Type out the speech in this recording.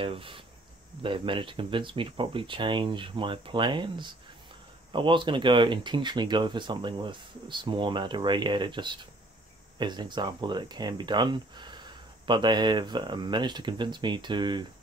They've managed to convince me to probably change my plans. I was going to intentionally go for something with a small amount of radiator, just as an example that it can be done, but they have managed to convince me to